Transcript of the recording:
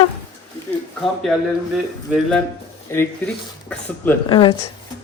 Çünkü kamp yerlerinde verilen elektrik kısıtlı. Evet.